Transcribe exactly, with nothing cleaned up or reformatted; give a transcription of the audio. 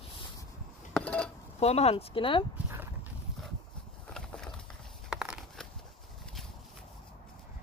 På med hanskene.